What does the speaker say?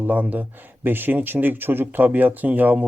Beşiğin içindeki çocuk tabiatın yağmur.